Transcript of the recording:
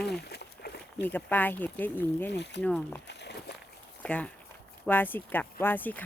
นี่กับป่าเห็ดยายอิงได้เนี่ยพี่น้อง กะ ว่าสิกะว่าสิ